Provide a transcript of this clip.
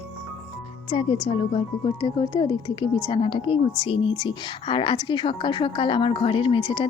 যাকে চলো, গল্প করতে করতে ওদিক থেকে বিছানাটাকে গুছিয়ে নিয়েছি। আর আজকে সকাল সকাল আমার ঘরের মেঝেটা।